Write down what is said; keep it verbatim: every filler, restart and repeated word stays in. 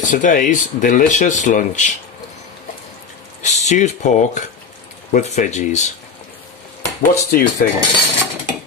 Today's delicious lunch. Stewed pork with veggies. What do you think?